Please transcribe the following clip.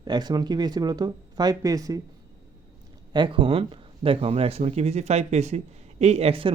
এক্সের মান কী পেয়েছি বলতো? 5 পেয়েছি। এখন দেখো, আমরা এক্সের মান কী পেয়েছি? 5 পেয়েছি। এই এক্সের